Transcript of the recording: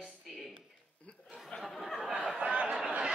The ink.